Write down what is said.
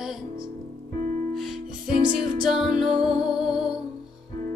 The things you've done, oh.